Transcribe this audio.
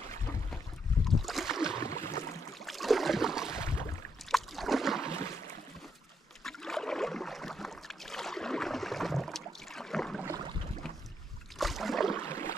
(no speech)